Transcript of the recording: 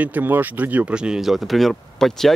Ты можешь другие упражнения делать, например, подтягивания.